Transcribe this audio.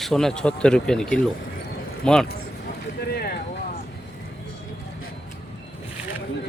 176 રૂપિયાની કિલો મણ.